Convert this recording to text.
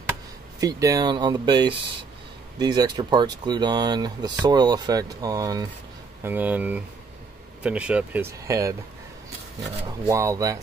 Feet down on the base, these extra parts glued on, the soil effect on, and then finish up his head while that